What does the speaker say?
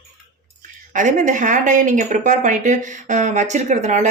அதேமாதிரி இந்த ஹேர் டையை நீங்கள் ப்ரிப்பேர் பண்ணிவிட்டு வச்சுருக்கிறதுனால.